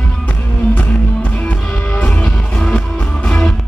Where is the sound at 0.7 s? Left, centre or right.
Left; by 3.6 s centre.